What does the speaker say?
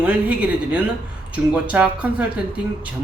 해결해드리는 중고차 컨설팅.